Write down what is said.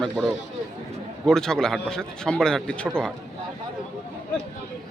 অনেক বড় গরু ছাগলের হাট বসে। সোমবারের হাটটি ছোট হাট।